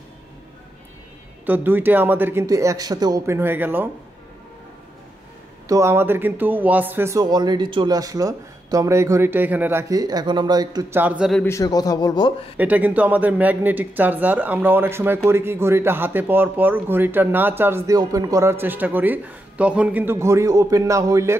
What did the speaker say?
তো দুইটা আমাদের কিন্তু একসাথে ওপেন হয়ে গেল। তো আমাদের কিন্তু ওয়াচ ফেসও অলরেডি চলে আসলো। তো আমরা এই ঘড়িটা এখানে রাখি। এখন আমরা একটু চার্জারের বিষয়ে কথা বলবো। এটা কিন্তু আমাদের ম্যাগনেটিক চার্জার। আমরা অনেক সময় করি কি, ঘড়িটা হাতে পাওয়ার পর ঘড়িটা না চার্জ দিয়ে ওপেন করার চেষ্টা করি, তখন কিন্তু ঘড়ি ওপেন না হইলে